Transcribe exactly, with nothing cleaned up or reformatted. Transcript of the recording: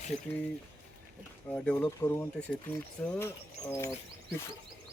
शेती डेव्हलप करून त्या शेतीचं अ, पीक.